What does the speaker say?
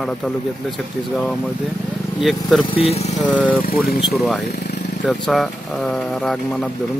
माढा तालुक्यातल्या 36 गावामध्ये एकतर्फी पोलिंग सुरू आहे. त्याचा राग मनात धरून.